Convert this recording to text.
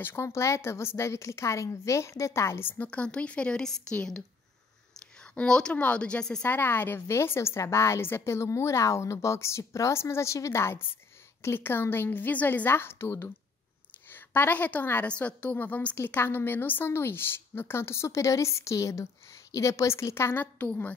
Completa, você deve clicar em Ver Detalhes, no canto inferior esquerdo. Um outro modo de acessar a área Ver Seus Trabalhos é pelo mural, no box de Próximas Atividades, clicando em Visualizar Tudo. Para retornar à sua turma, vamos clicar no menu Sanduíche, no canto superior esquerdo, e depois clicar na turma.